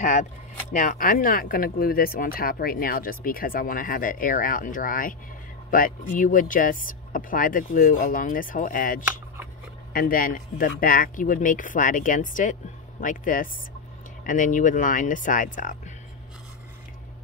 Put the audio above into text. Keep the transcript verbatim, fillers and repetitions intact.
Have. Now, I'm not gonna glue this on top right now just because I wanna have it air out and dry, but you would just apply the glue along this whole edge, and then the back you would make flat against it like this, and then you would line the sides up.